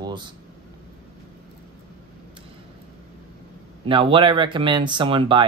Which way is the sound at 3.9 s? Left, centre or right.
Centre.